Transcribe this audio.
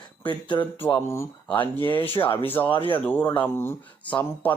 பித்ருத்வம் அந்யேஷு அவிசாரிய தூரணம்.